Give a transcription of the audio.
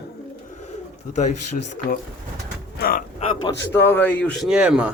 Tutaj wszystko. No, a pocztowej już nie ma.